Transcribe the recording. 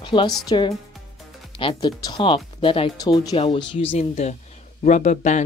cluster at the top that I told you I was using the rubber band.